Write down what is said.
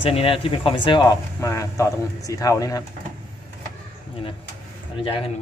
เส้นนี้นะที่เป็นคอมเพรสเซอร์ออกมาต่อตรงสีเทานี่นะครับ นี่นะตอนนี้ย้ายขึ้น